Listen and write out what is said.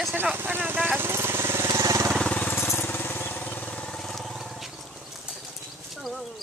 ᱥᱮᱱᱚᱜ ᱠᱟᱱᱟ ᱫᱟᱜ ᱟᱹᱜᱩ᱾